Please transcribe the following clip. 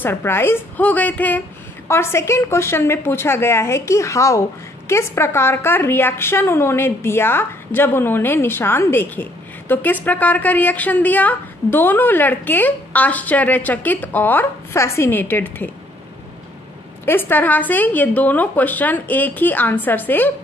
Surprise हो गए थे। और सेकंड क्वेश्चन में पूछा गया है कि हाउ, किस प्रकार का रिएक्शन उन्होंने दिया जब उन्होंने निशान देखे। तो किस प्रकार का रिएक्शन दिया? दोनों लड़के आश्चर्यचकित और फैसिनेटेड थे। इस तरह से ये दोनों क्वेश्चन एक ही आंसर से।